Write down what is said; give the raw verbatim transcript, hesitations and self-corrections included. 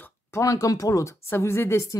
Pour l'un comme pour l'autre, ça vous est destiné.